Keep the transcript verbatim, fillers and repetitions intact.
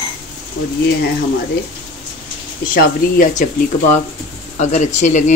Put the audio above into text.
और ये हैं हमारे पेशावरी या चपली कबाब। अगर अच्छे लगे।